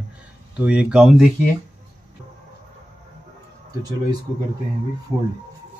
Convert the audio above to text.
तो ये गाउन देखिए, तो चलो इसको करते हैं अभी फोल्ड।